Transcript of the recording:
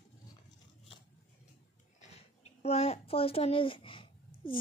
First one is